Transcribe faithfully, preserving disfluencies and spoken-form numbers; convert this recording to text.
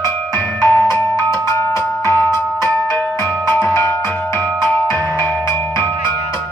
(no speech)